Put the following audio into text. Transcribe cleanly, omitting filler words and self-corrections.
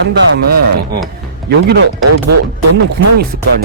한 다음에 여기를 뭐 넣는 구멍이 있을 거 아니야.